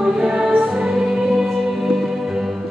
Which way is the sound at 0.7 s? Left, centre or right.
Centre.